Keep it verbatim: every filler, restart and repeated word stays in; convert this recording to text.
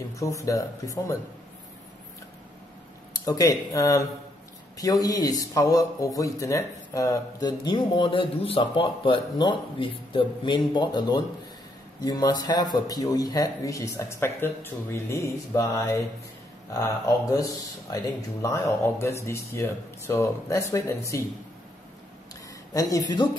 Improve the performance. Okay, um, P O E is power over Ethernet. Uh, the new model do support, but not with the main board alone. You must have a P O E head, which is expected to release by, uh, August, I think July or August this year. So let's wait and see. And if you look